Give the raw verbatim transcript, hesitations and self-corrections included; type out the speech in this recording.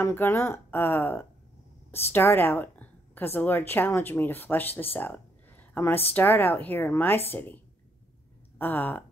I'm gonna uh, start out, 'cause the Lord challenged me to flesh this out. I'm gonna start out here in my city. Uh,